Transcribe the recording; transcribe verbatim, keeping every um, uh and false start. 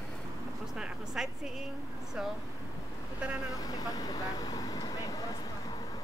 Tapos na ako sightseeing. So, punta na naman kami ibang lugar. May oras pa.